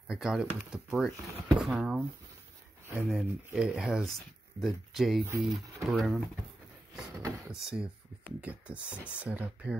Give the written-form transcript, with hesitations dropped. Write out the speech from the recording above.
I got it with the brick crown, and then it has the JB brim. So let's see if we can get this set up here.